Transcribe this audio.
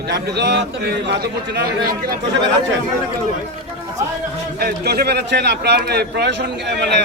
আপনি তো এই মাধবপুর চষে বেড়াচ্ছেন, আপনার এই প্রশাসন মানে।